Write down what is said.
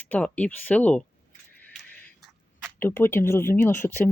І в село. То потім зрозуміла, що це.